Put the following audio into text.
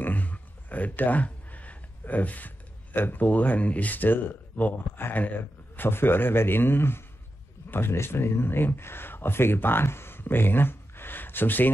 Der boede han et sted, hvor han forførte værtinden, pensionistveninden, ikke? Og fik et barn med hende, som senere.